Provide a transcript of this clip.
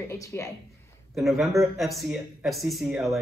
HVA. The November FCCLA